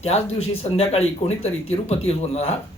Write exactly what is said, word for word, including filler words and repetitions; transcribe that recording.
त्याच दिवशी संध्याकाळी कोणीतरी तिरुपतीहून.